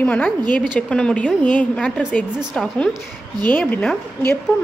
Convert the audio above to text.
முடியுமானா AB check பண்ண முடியும். ஏன் மேட்ரிக்ஸ் எக்ஸிஸ்ட் ஆகும்? ஏன் அப்படின்னா எப்போ